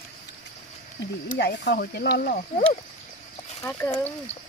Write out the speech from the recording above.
Đi vậy khó hồi chỉ lo lo. À cơm.